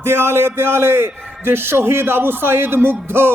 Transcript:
দেয়ালে দেয়ালে যে শহীদ আবু সাইদ মুগ্ধ।